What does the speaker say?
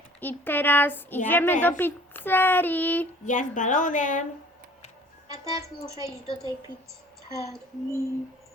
I teraz idziemy do pizzerii. Ja z balonem. Ja też muszę iść do tej pizzerii.